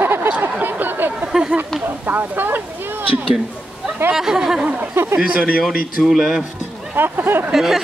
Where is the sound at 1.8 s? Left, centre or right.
Right.